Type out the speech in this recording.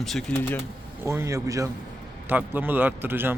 Söküleceğim, oyun yapacağım. Taklamı da arttıracağım.